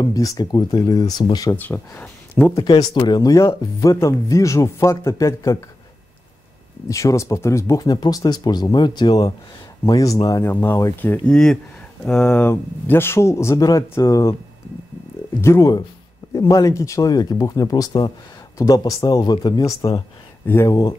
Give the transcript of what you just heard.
Бомбист какой-то или сумасшедший. Ну, вот такая история. Но я в этом вижу факт опять, как, еще раз повторюсь, Бог меня просто использовал, мое тело, мои знания, навыки. И я шел забирать героев. Я маленький человек, и Бог меня просто туда поставил, в это место. Я его